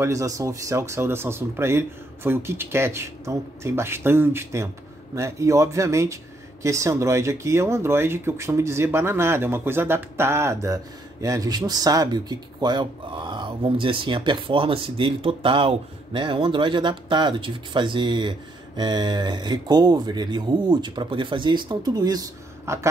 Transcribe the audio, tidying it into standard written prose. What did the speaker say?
Atualização oficial que saiu da Samsung para ele foi o KitKat, então tem bastante tempo, né? E obviamente que esse Android aqui é um Android que eu costumo dizer bananada, é uma coisa adaptada, né? A gente não sabe qual é, vamos dizer assim, a performance dele total, né? É um Android adaptado, tive que fazer recovery, ali, root, para poder fazer isso, então tudo isso acaba.